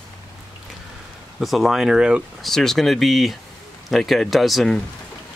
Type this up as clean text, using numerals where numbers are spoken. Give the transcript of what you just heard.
With the liner out. So there's going to be like a dozen